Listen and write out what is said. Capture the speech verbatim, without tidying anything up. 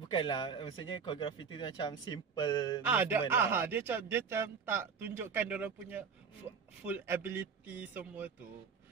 Bukanlah, maksudnya koreografi tu macam simple movement Ah, dia, ah, lah. Dia macam dia macam tak tunjukkan dia orang punya fu- full ability semua tu.